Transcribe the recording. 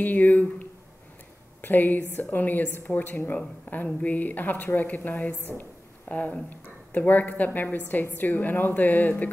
EU plays only a supporting role, and we have to recognise the work that member states do and all the